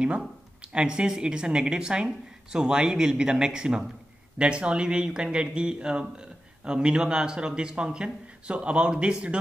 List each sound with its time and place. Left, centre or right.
0.6 s speech: centre